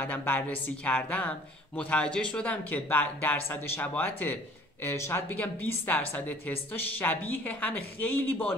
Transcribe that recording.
بررسی کردم، متوجه شدم که درصد شباهت شاید بگم 20% تستا شبیه همه، خیلی.